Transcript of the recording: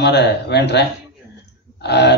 வேண்டுறேன்.